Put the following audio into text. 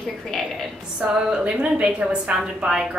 Created? So Lemon and Beaker was founded by